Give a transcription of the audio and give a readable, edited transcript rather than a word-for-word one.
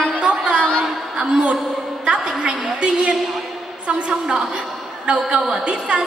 Top 1 táp thịnh hành. Tuy nhiên song song đó đầu cầu ở tít xa.